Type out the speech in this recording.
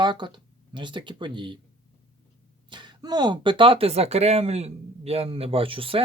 Так от, ось такі події. Ну, питати за Кремль я не бачу сенсу.